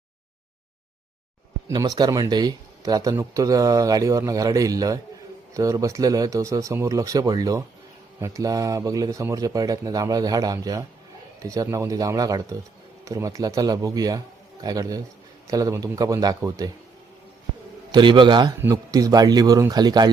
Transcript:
नमस्कार मंडळी, तर आता नुकतंच गाडीवरनं घराडे इल्लं, तर बसलेलं आहे तसं समोर लक्ष पडलो. म्हटला बघलं तर समोरच्या परड्यातनं जांभळा झाड आहे आमच्या, त्याच्यावर ना कोणती जांभळा काढतात. तर म्हटलं चला बघूया काय काढतात, चला तर मग तुमका पण दाखवते. तरी बघा, नुकतीच बाडली भरून खाली काढली.